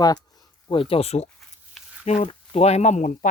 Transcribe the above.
ว่ากล้วยเจ้าสุก นี่ตัวให้มาหมุนป่า